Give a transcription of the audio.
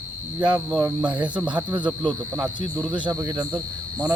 या ह्याचं महात्म्य जपलं होतं. पण आजची दुर्दशा बघितल्यानंतर मनात.